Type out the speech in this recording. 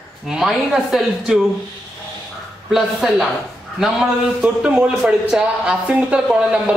Minus L to plus L ആണ്. നമ്മൾ തൊട്ട് മുകളിൽ പഠിച്ച azimuthal quantum number.